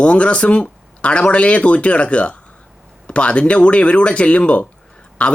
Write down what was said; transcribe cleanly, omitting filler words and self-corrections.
കോൺഗ്രസും അടപടലേ തോറ്റു കിടക്കുക. അപ്പോൾ അതിന്റെ കൂടെ ഇവരൂടെ ചെല്ലുമ്പോൾ.